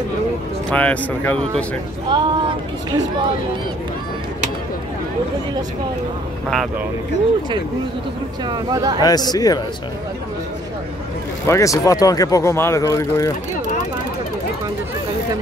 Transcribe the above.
Essere caduto, sì. Ah, che spalla. Guarda lì la spalla. Madonna. C'è il culo tutto bruciato. Eh sì, beh, cioè. Guarda che si è fatto anche poco male, te lo dico io. Io avevo la pancia così quando sono caduta.